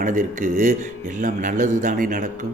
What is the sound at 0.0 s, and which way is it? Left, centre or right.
Speech, right.